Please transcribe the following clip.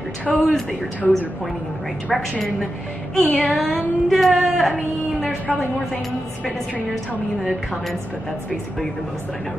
Your toes, that your toes are pointing in the right direction. And I mean, there's probably more things fitness trainers tell me in the comments, but that's basically the most that I know.